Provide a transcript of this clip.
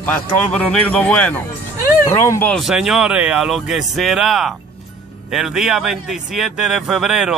Pastor Brunildo Bueno. Rumbo, señores, a lo que será el día 27 de febrero.